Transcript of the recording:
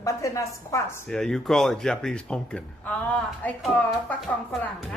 Butternut squash. Yeah, you call it Japanese pumpkin. อ๋อ I call ฟักทองฝรั่งนะ.